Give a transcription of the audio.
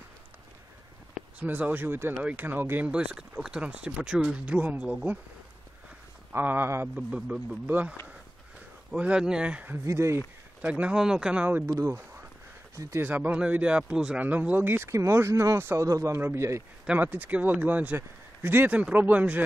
Sme založili ten nový kanál Game Boys, o ktorom ste počuli už v druhom vlogu. A ohľadne videí, tak na hlavnom kanáli budú vždy tie zábavné videá plus random vlogisky. Možno sa odhodlám robiť aj tematické vlogy, lenže vždy je ten problém, že